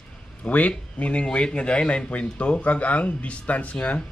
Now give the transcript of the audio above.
Weight, meaning weight nga dya, 9.2, kag ang distance nga.